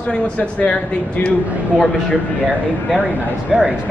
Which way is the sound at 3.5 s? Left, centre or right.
Centre.